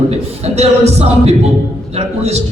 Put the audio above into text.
And there will some people যারা কোনো।